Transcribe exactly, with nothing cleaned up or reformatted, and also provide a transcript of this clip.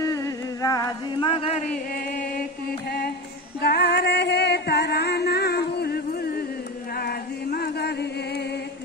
राज मगर एक है, गा रहे तराना बुलबुल राज मगर एक।